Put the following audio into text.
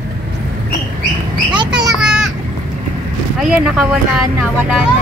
Bye, palaka! Ayan, nakawala na. Wala na.